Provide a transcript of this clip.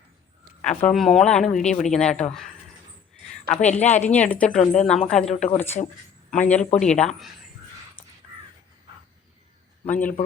അപ്പം മോളാണ് വീഡിയോ പിടിക്കുന്നത് കേട്ടോ. അപ്പോൾ എല്ലാം അരിഞ്ഞെടുത്തിട്ടുണ്ട്. നമുക്കതിലോട്ട് കുറച്ച് മഞ്ഞൾപ്പൊടി ഇടാം. മഞ്ഞൾപ്പൊടി.